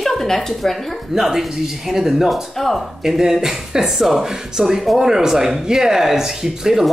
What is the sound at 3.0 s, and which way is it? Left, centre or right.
Speech, centre.